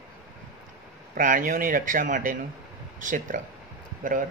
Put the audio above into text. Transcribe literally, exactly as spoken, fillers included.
પ્રાણીઓની રક્ષા માટેનું ક્ષેત્ર, બરાબર.